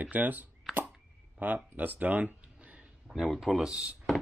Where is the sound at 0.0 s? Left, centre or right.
Right.